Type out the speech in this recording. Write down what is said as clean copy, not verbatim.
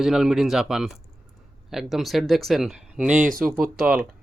Original made in Japan. একদম set দেখছেন, নিচ উপর তল।